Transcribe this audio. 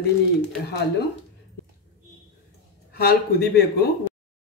ನಂದಿನಿ ಹಾಲು ಕುದಿಬೇಕು.